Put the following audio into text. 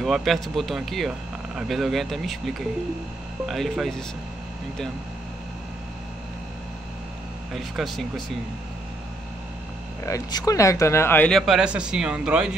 Eu aperto esse botão aqui, ó. Às vezes alguém até me explica aí. Aí ele faz isso, não entendo. Aí ele fica assim, com esse... Aí ele desconecta, né? Aí ele aparece assim, ó, Android.